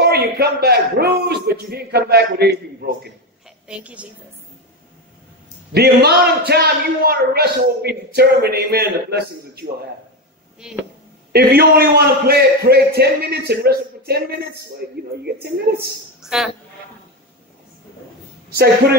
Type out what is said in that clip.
You come back bruised, but you didn't come back with anything broken. Okay. Thank you, Jesus. The amount of time you want to wrestle will be determined, amen, the blessings that you'll have. If you only want to pray 10 minutes and wrestle for 10 minutes, well, you know, you get 10 minutes. It's like putting